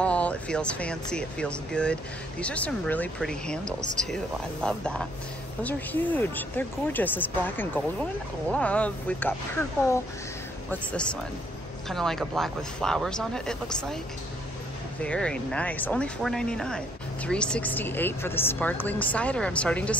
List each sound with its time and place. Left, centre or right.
0.0 s speech: centre
4.6 s speech: centre
15.0 s speech: centre